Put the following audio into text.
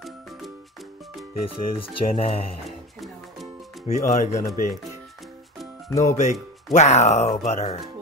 This is Jeanette. Hello. We are gonna bake no bake wow butter.